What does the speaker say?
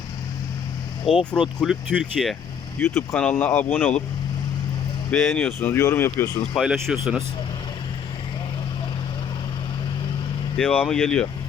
Offroad Kulüp Türkiye YouTube kanalına abone olup beğeniyorsunuz, yorum yapıyorsunuz, paylaşıyorsunuz. Devamı geliyor.